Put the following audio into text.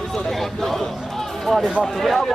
Qua fatto.